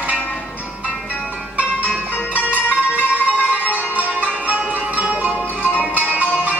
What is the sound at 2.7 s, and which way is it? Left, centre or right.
Music, right.